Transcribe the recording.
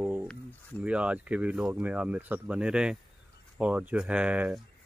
तो आज के व्लॉग में आप मेरे साथ बने रहें और जो है।